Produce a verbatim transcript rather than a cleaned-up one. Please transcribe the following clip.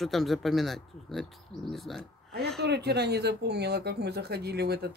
Что там запоминать? Знаете, не знаю. А я тоже вчера не запомнила, как мы заходили в этот.